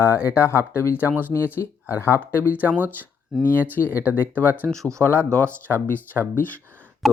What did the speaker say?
এটা half table চামচ নিয়েছি। আর হাফ টেবিল চামচ নিয়েছি, এটা দেখতে পাচ্ছেন সুফলা 10-26-26। তো।